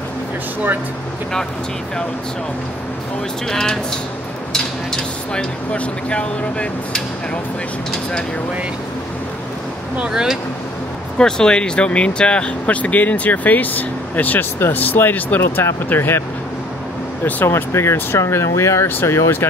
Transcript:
If you're short, you can knock your teeth out. So always two hands and just slightly push on the cow a little bit, and hopefully she moves out of your way. Come on, girlie. Of course, the ladies don't mean to push the gate into your face. It's just the slightest little tap with their hip. They're so much bigger and stronger than we are, so you always got